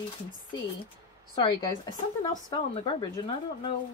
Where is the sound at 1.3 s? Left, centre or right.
Centre.